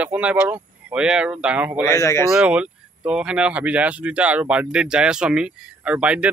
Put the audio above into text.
একো নাই বাৰু, হয়ে আৰু ডাঙৰ হ'ব লাগে, সৰুৱে হ'ল। তো সেনেকৈ ভাবি যাই আছোঁ দুইটা আৰু বাৰ্থডেত যাই আছোঁ আমি। আৰু বাৰ্থডেত।